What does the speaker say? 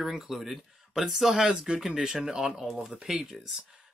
Included, but it still has good condition on all of the pages.